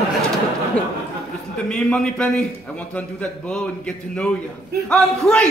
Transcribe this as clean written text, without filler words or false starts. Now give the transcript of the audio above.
Listen to me, Moneypenny. I want to undo that bow and get to know you. I'm crazy!